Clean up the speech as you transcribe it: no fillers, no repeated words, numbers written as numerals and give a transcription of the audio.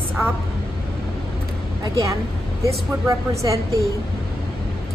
Up. Again, this would represent the